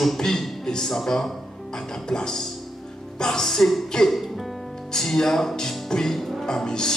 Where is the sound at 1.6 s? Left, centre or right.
Left; by 4.7 s centre.